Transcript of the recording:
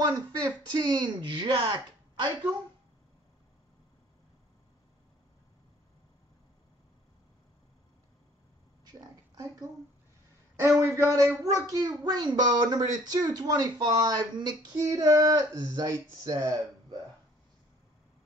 115, Jack Eichel. Jack Eichel. And we've got a rookie rainbow, number to 225, Nikita Zaitsev.